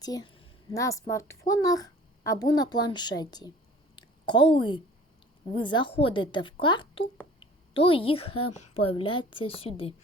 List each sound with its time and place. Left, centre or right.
0.0 s speech: centre
3.9 s a sound: left
5.5 s a woman's voice: left
8.3 s speech: left
8.7 s a woman's voice: left